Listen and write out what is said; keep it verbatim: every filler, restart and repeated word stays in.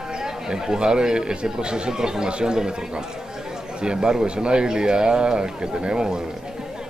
Empujar ese proceso de transformación de nuestro campo. Sin embargo, es una debilidad que tenemos.